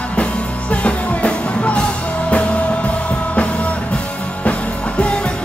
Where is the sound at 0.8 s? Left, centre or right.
Left.